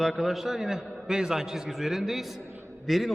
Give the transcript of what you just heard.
Arkadaşlar, yine baseline çizgi üzerindeyiz. Derin.